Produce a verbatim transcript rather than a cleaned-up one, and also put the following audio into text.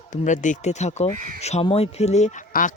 তোমরা দেখতে থাকো, সময় ফেলে আঁক।